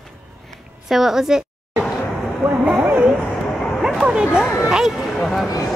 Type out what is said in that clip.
So what was it? Well, hey. That's what they do. Hey.